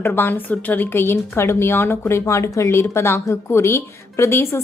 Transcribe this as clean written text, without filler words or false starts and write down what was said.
தொடர்பான சுற்றறிக்கையின் கடுமையான குறைபாடுகள் இருப்பதாக கூறி பிரதேச